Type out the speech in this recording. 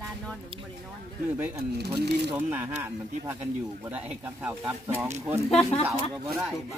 ลานอนมันบ่ได้นอนเด้อ มือไปอันคนดินถมหน้าห้านมันที่พากันอยู่บ่ได้กับเท่ากับสองคนกินเสาก็บ่ได้